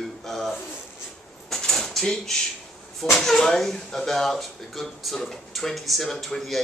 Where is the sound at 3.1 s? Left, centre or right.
Centre.